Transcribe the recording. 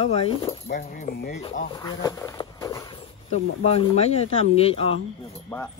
អ្វី បេះវាមិនងាយអស់ទៀត ទៅមកបងមិញថាមិនងាយអស់ វាពិបាក។